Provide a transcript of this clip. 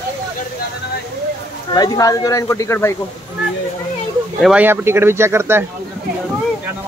भाई दिखा दे जरा इनको टिकट भाई को। ये भाई यहाँ पे टिकट भी चेक करता है।